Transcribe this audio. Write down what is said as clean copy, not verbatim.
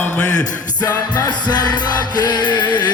Вся наша родина.